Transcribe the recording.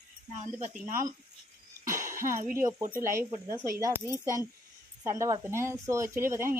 நான் வந்து பார்த்திங்கன்னா வீடியோ போட்டு லைவ் போட்டு தான். ஸோ இதான் ரீசன் சண்டை வளர்த்துன்னு. ஸோ ஆக்சுவலி பார்த்தீங்கன்னா.